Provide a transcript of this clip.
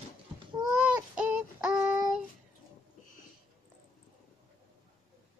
What if I?